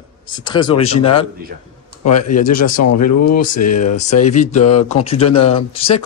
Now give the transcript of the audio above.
C'est très original. Déjà. Ouais, il y a déjà ça en vélo. Ça évite de, quand tu donnes, tu sais,